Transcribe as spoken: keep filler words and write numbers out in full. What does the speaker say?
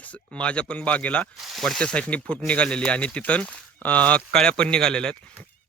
माझ्या पण बागेला वरच्या साईडनी फूट निघालेली आणि तिथं अं, कळ्या पण निघालेल्या आहेत.